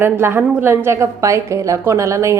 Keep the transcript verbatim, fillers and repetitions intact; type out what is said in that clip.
कारण लहान मुलांच्या गप्पा ऐकायला कोणाला नाही.